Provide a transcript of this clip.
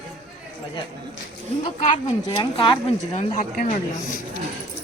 ಹಿಂಗ ಕಾರ್ ಬಂಜು, ಹೆಂಗೆ ಕಾರ್ ಬಂಜಿಲ್ಲ ಒಂದು ಹಾಕ್ಕೊಂಡು ನೋಡ್ಲ.